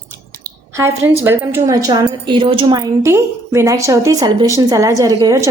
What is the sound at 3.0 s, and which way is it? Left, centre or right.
A woman's voice, right.